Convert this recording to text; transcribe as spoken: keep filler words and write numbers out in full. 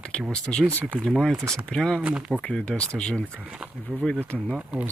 Такі ось стежинці піднімаєтеся прямо, поки йде стежинка. І ви вийдете на озеро.